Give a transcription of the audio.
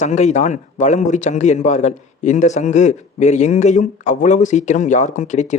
சங்கை தான் வலம்புரி சங்கு என்பார்கள். இந்த சங்கு வேறு எங்கேயும் அவ்வளவு சீக்கிரம் யாருக்கும் கிடைத்திருக்காது.